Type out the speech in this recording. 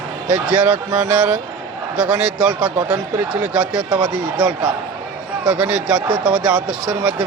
এই জিয়াউর রহমানের যখন এই দলটা গঠন করেছিল, জাতীয়তাবাদী দলটা, তখন এই জাতীয়তাবাদী আদর্শের মাধ্যমে।